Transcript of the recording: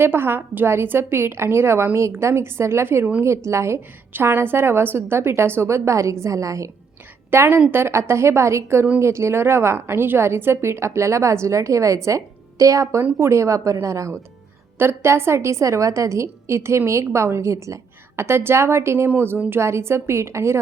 ते पहा, ज्वारीचं पीठ आणि रवा मी एकदा मिक्सरला फिरवून घेतला आहे. छान असा रवासुद्धा पिठासोबत बारीक झाला आहे. त्यानंतर आता हे बारीक करून घेतलेलं रवा आणि ज्वारीचं पीठ आपल्याला बाजूला ठेवायचं आहे, ते आपण पुढे वापरणार आहोत. तर त्यासाठी सर्वात आधी इथे मी एक बाउल घेतला आहे. आता ज्या वाटीने मोजून ज्वारीचं पीठ आणि